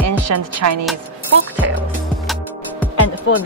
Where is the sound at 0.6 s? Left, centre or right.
Right.